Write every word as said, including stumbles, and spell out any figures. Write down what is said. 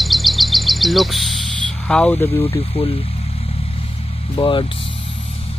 Looks how the beautiful birds.